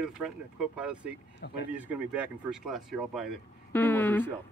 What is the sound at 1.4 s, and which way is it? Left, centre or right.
Speech, left.